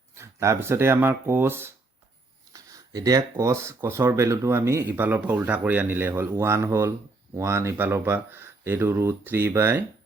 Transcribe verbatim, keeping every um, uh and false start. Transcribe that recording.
তাৰপিছতে আমাৰ কছ। এতিয়া কছ কছৰ ভেলুটো আমি ইফালৰ পৰা উল্টা কৰি আনিলে হ'ল। ওৱান হ'ল, ওৱান ইফালৰ পৰা এইটো ৰুট থ্ৰী বাই।